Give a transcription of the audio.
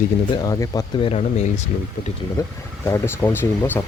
ഇരിക്കുന്നത്. ആകെ 10 പേരാണ് മെയിൻ ലിസ്റ്റിൽ ഉൾപ്പെട്ടിട്ടുള്ളത്. താഴോട്ട് സ്ക്രോൾ ചെയ്യുമ്പോൾ.